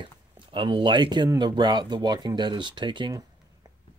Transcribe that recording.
I'm liking the route The Walking Dead is taking.